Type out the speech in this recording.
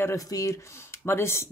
Rivier, maar dis